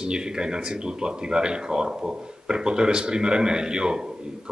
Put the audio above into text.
Significa innanzitutto attivare il corpo per poter esprimere meglio i